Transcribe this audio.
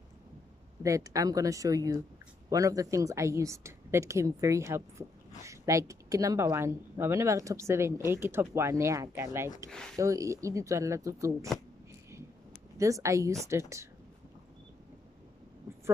That I'm gonna show you one of the things I used that came very helpful. Like ke number one, wa bona ba re top 7, e ke top 1 ya ka, like e di tswalela tso tsotlhe. This I used it.